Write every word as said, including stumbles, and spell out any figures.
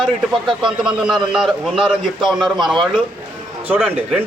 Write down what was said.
ఇటుపక్క కొంతమంది ఉన్నారు ఉన్నారు ఉన్నారని చెప్తా ఉన్నారు మన వాళ్ళు. చూడండి, రెండు.